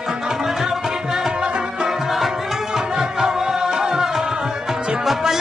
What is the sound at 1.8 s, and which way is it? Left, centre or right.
Music, centre.